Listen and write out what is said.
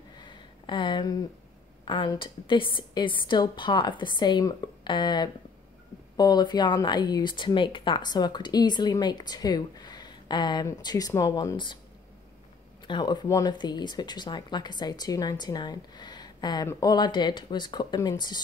And this is still part of the same ball of yarn that I used to make that, so I could easily make two small ones out of one of these, which was like I say, 2.99. All I did was cut them into